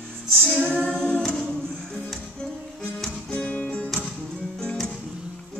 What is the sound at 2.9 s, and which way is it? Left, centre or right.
Music, centre.